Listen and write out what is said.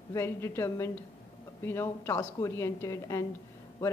Very determined, task oriented, and what